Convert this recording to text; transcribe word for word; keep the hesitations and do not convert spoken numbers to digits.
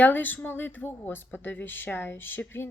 Я лиш молитву Господу віщаю, щоб він.